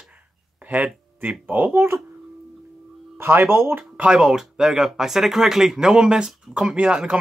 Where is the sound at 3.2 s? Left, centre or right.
Right.